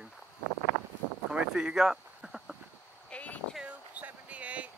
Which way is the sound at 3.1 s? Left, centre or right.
Left.